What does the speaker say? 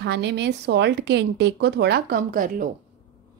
खाने में सॉल्ट के इंटेक को थोड़ा कम कर लो।